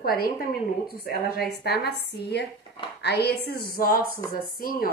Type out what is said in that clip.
40 minutos, ela já está macia. Aí esses ossos assim, ó.